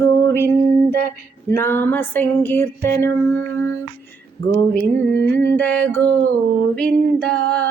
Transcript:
Govinda നാമസങ്കീർത്തനം. Govinda Govinda.